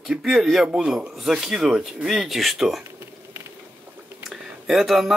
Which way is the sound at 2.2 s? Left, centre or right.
Centre.